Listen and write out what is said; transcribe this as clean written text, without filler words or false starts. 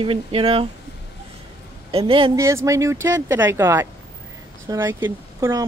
Even, you know. And then there's my new tent that I got, so that I can put on.